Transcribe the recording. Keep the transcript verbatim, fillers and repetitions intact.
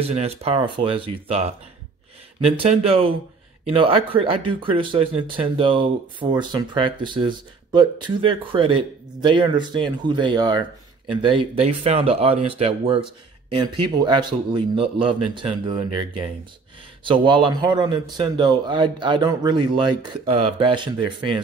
Isn't as powerful as you thought. Nintendo, you know, I crit- I do criticize Nintendo for some practices, but to their credit, they understand who they are, and they, they found an audience that works, and people absolutely no- love Nintendo and their games. So while I'm hard on Nintendo, I, I don't really like uh, bashing their fans.